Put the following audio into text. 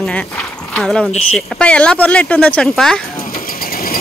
அதெல்லாம் வந்துருச்சு. அப்பா எல்லா பொருளும் எட்டு வந்தாச்சாங்கப்பா.